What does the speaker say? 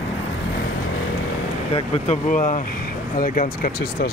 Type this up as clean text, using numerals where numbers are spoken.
Jakby to była elegancka, czysta